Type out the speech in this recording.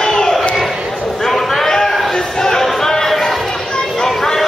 Build a bed. Build a bed. Go.